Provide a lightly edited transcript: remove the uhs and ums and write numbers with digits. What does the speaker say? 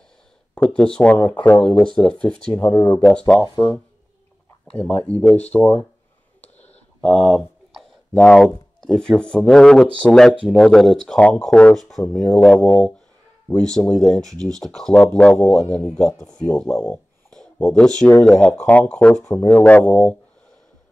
Put this one currently listed at $1,500 or best offer in my eBay store. Now, if you're familiar with Select, you know that it's concourse, premier level. Recently, they introduced the club level, and then you got the field level. Well, this year they have concourse, premier level,